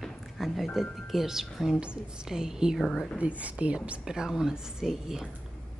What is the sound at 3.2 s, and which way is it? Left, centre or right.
Speech, right.